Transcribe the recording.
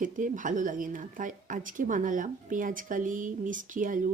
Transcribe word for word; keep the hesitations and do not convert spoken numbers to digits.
খেতে ভালো লাগে না। তাই আজকে বানালাম পেঁয়াজকালি, মিষ্টি আলু।